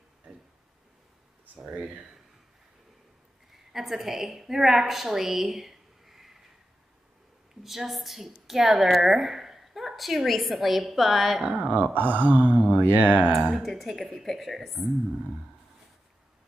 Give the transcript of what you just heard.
Sorry. That's okay. We were actually just together, not too recently, but Oh, yeah. we did take a few pictures. Oh.